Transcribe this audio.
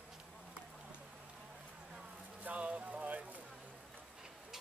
Ciao, bye.